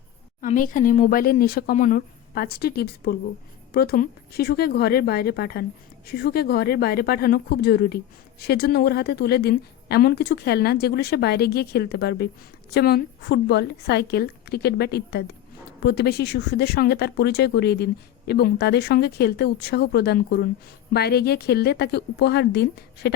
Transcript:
আমি এখানে মোবাইলের নেশা কমানোর 5টি টিপস বলবো। প্রথম, শিশুকে ঘরের বাইরে পাঠান। শিশুকে ঘরের বাইরে পাঠানো খুব জরুরি। সেজন্য ওর হাতে তুলে দিন এমন কিছু খেলনা যেগুলো সে বাইরে গিয়ে খেলতে পারবে, যেমন football, cycle, cricket bat ইত্যাদি। প্রতিবেশী শিশুদের সঙ্গে তার পরিচয় করিয়ে দিন এবং তাদের সঙ্গে খেলতে উৎসাহ প্রদান করুন। বাইরে গিয়ে খেললে তাকে উপহার দিন, সেটা।